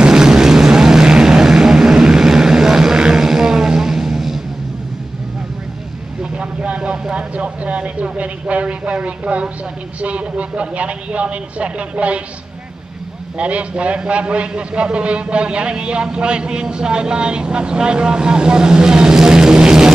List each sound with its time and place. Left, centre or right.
0.0 s vehicle: centre
6.3 s a sound: right
9.9 s speech: right
13.4 s a man's voice: right